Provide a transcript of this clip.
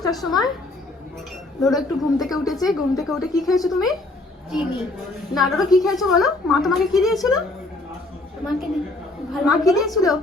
সময় ডোডো একটু ঘুম থেকে উঠেছে। ঘুম থেকে উঠে কি খেয়েছো তুমি? চিনি। না ডোডো কি খেয়েছো বলো? মা তোমাকে কি দিয়েছিল? আমাকে মা কি দিয়েছিল?